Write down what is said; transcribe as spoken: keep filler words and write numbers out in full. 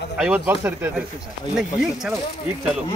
ಐವತ್ತು ಬಾಕ್ಸ್ ಹರಿತಾ ಇದೆ. ಈಗ ಚಲೋ. ಈಗ ಚಲೋ.